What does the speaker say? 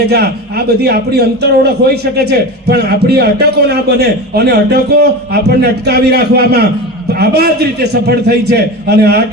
આ બધી આપણી અંતર ઓળખ હોઈ શકે છે, પણ આપણી અટકો ના બને અને અટકો આપણને અટકાવી રાખવામાં આબાદ રીતે સફળ થઈ છે. અને આ.